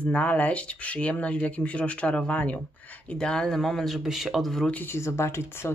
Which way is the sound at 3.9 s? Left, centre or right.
Centre.